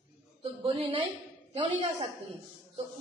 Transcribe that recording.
तो बोली नहीं, क्यों नहीं जा सकती? तो।